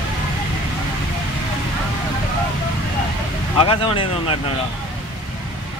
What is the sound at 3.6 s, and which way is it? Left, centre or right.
Speech, centre.